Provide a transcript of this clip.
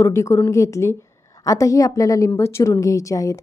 कोरडी करून घेतली. आता ही आपल्याला लिंब चिरून घ्यायची आहेत.